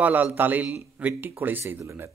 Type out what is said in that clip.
தலையில் வெட்டி கொலை செய்துள்ளனர்.